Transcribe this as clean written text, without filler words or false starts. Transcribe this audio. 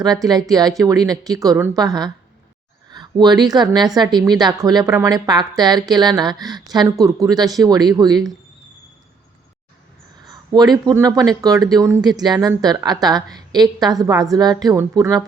संक्रांतीला तिळाची वडी नक्की करून पहा. वडी करण्यासाठी मी दाखवल्याप्रमाणे पाक तयार केला ना, छान कुरकुरीत अशी वडी होईल. वडी पूर्णपणे कट देऊन घेतल्यानंतर आता 1 तास बाजूला ठेवून पूर्ण.